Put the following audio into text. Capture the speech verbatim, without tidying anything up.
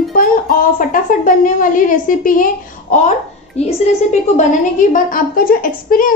Simple और फटाफट बनने वाली रेसिपी है और इस रेसिपी को बनाने के बाद आपका जो एक्सपीरियंस।